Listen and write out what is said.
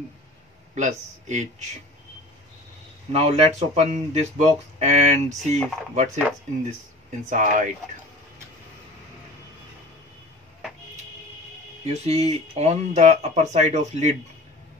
Plus H. Now let's open this box and see what's in this inside. You see on the upper side of lid